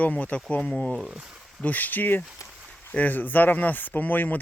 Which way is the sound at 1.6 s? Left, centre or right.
Left.